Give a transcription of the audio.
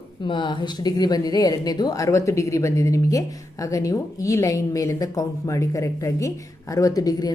ಎಷ್ಟು ಡಿಗ್ರಿ ಬಂದಿದೆ? ಎರಡನೇದು 60 ಡಿಗ್ರಿ ಬಂದಿದೆ ನಿಮಗೆ. ಆಗ ನೀವು ಈ ಲೈನ್ ಮೇಲಿಂದ ಕೌಂಟ್ ಮಾಡಿ ಕರೆಕ್ಟಾಗಿ 60 ಡಿಗ್ರಿ.